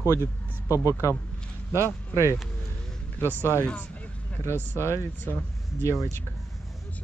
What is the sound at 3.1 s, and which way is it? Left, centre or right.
Speech, right.